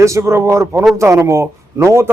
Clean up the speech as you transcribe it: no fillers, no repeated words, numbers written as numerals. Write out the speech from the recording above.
యేసుప్రభు వారి పునరుత్థానము నూతన.